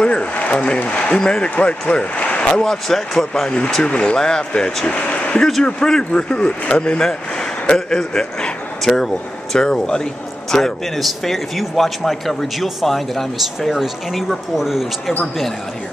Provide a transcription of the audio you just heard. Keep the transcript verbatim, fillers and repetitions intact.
Clear. I mean, he made it quite clear. I watched that clip on YouTube and laughed at you because you were pretty rude. I mean, that it, it, it, terrible, terrible. Buddy, terrible. I've been as fair. If you've watched my coverage, you'll find that I'm as fair as any reporter there's ever been out here.